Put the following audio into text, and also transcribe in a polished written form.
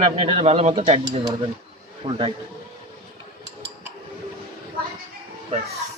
আপনি এটা ভালো মতো টাইট দিতে পারবেন, ফুল টাইট। ব্যাস।